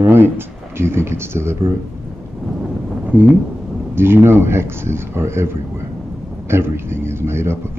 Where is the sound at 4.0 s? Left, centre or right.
Right.